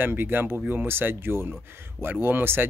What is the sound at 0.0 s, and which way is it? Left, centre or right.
Speech, right.